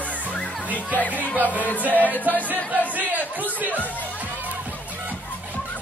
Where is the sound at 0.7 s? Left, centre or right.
Left.